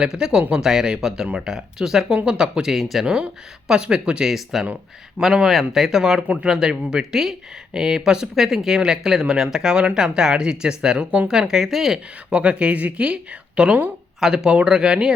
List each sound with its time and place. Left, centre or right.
0.0 s speech: centre
2.7 s speech: centre
3.7 s speech: centre
4.3 s speech: centre
12.3 s speech: right